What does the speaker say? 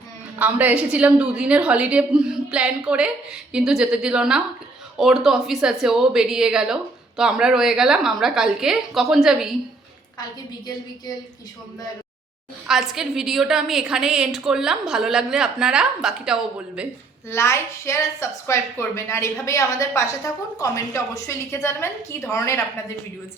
আমরা এসেছিলাম দুদিনের হলিডে প্ল্যান করে, কিন্তু যেতে দিল না। ওর তো অফিস আছে, ও বেরিয়ে গেল, তো আমরা রয়ে গেলাম। আমরা কালকে কখন যাবি? কালকে বিকেল বিকেল কি সন্ধ্যা। আজকের ভিডিওটা আমি এখানেই এন্ড করলাম। ভালো লাগলে আপনারা বাকিটাও বলবে। লাইক, শেয়ার আর সাবস্ক্রাইব করবেন, আর এভাবেই আমাদের পাশে থাকুন। কমেন্টে অবশ্যই লিখে জানাবেন কি ধরনের আপনাদের ভিডিও।